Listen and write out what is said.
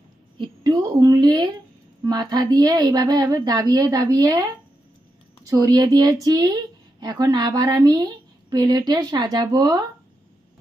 একটু উংলির মাথা দিয়ে এইভাবে দাবিয়ে দাবিয়ে ছড়িয়ে দিয়েছি। এখন আবার আমি প্লেটে সাজাবো।